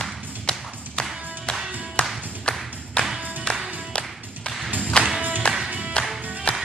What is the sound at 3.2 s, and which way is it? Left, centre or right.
Music, right.